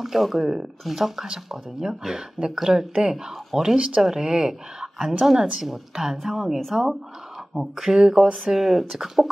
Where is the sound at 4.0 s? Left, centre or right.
Centre.